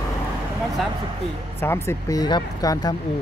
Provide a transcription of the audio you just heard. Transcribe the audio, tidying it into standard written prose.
ประมาณ30 ปี 30 ปีครับการทำอู่